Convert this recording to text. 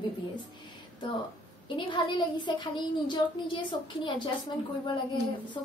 BBS। তো এনেই ভালেই লাগিছে, খালি নিজক নিজে চবখিনি এডজাষ্টমেণ্ট কৰিব লাগে চব।